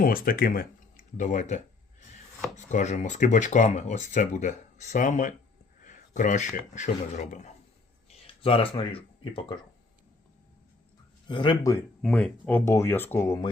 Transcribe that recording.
Ну, ось такими, давайте скажемо, скибочками. Ось це буде саме краще, що ми зробимо. Зараз наріжу і покажу. Гриби ми обов'язково миємо.